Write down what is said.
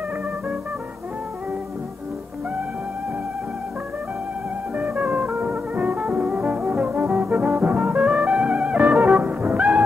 (no speech)